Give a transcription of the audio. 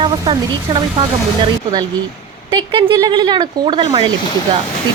കാലാവസ്ഥാ നിരീക്ഷണ വിഭാഗം മുന്നറിയിപ്പ് നൽകി. തെക്കൻ ജില്ലകളിലാണ് കൂടുതൽ മഴ ലഭിക്കുക.